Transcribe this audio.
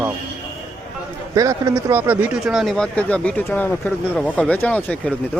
ભાવ. પહેલાં ખેડૂત મિત્રો, આપણે બીટુ ચણાની વાત કરીએ. આ બીટુ ચણાનો ખેડૂત મિત્રો વકલ વેચાણો છે ખેડૂત મિત્રો.